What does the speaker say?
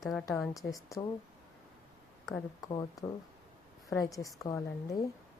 Turn చేస్తూ కదుపుకోతూ fry చేసుకోవాలండి.